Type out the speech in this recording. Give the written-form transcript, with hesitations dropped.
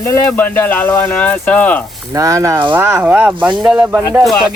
બંડલે bundle હાલવાના છે. ના ના, વાહ વાહ, બંડલ બંડલ. આ તો.